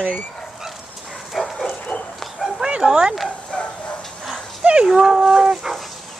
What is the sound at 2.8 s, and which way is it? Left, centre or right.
Speech, centre.